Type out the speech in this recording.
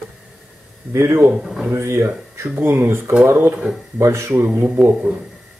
Берем, друзья, чугунную сковородку, большую, глубокую.